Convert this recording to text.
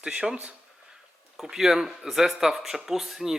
1000. Kupiłem zestaw przepustnic.